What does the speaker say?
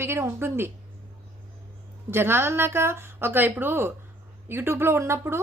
ఉంటుంది. జనాలన్నాక ఒక ఇప్పుడు యూట్యూబ్లో ఉన్నప్పుడు.